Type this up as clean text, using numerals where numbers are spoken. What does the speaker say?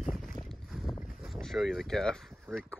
I'll show you the calf right quick.